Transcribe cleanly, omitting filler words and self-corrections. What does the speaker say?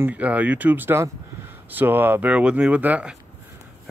YouTube's done. So bear with me with that.